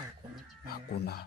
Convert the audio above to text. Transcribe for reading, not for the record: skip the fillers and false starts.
Hakuna.